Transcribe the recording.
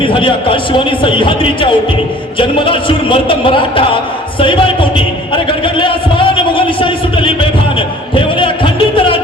झाली आकाशवाणी सह्याद्रीच्या ओटी, जन्मला शूर मर्द मराठा सईबाई पोटी. अरे गडगडले आसमान, मुघलशाही सुटली बेभान, ठेवले अखंडित.